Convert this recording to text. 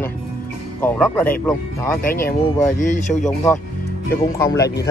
Còn rất là đẹp luôn. Đó, cả nhà mua về chỉ sử dụng thôi chứ cũng không làm gì.